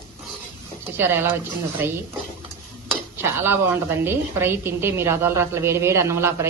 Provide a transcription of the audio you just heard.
చూసారా ఎలా వచ్చిందో ఫ్రై, చాలా బాగుంటుందండి ఫ్రై. తింటే మీరు అదలరు అసలు వేడి వేడి అన్నంలా ఫ్రై.